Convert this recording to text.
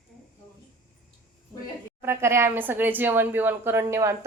प्रकारे आम्ही सगळे जेवण बिवण करून निवांत.